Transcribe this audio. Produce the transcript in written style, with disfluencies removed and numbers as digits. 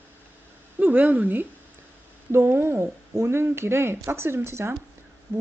너 왜 안 오니? 너 오는 길에 박스 좀 치자.